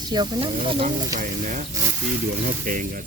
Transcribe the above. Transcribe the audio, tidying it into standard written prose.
เขียวไปนำ เออ ฟังไปนะ บางทีดวงเฮาแข็งก็